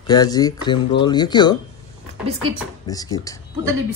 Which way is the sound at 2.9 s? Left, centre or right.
Centre.